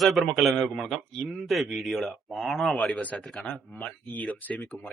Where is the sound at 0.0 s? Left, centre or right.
Centre.